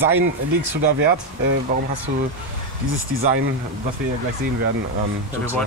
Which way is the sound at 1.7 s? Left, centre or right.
Centre.